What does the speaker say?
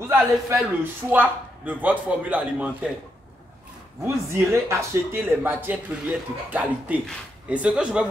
Vous allez faire le choix de votre formule alimentaire. Vous irez acheter les matières premières de qualité. Et ce que je vais